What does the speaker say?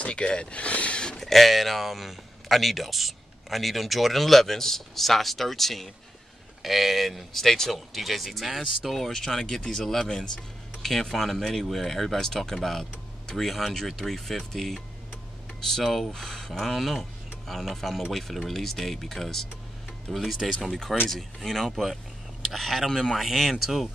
Sneakerhead. And I need those. I need them Jordan 11s, size 13. And stay tuned, DJZ TV. Mad stores trying to get these 11s. Can't find them anywhere. Everybody's talking about 300, 350. So, I don't know. I don't know if I'm gonna wait for the release date because the release date's gonna be crazy, you know? But I had them in my hand too.